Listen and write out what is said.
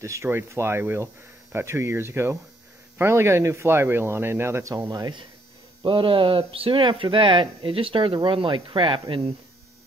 Destroyed flywheel about 2 years ago. Finally got a new flywheel on it, and now that's all nice. But soon after that, it just started to run like crap, and